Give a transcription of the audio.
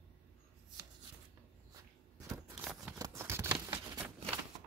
(no speech)